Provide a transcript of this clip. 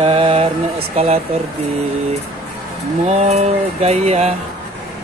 Naik eskalator di Mall Gaia.